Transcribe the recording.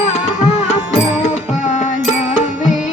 हा कोप नव्हे.